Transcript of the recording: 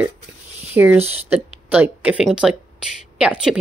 Here's the, like, I think it's like, yeah, 2